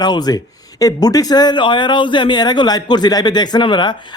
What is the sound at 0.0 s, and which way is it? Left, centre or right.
Speech, centre.